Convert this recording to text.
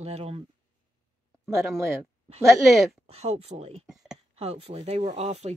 Let them live. Let live. Hopefully. Hopefully. They were awfully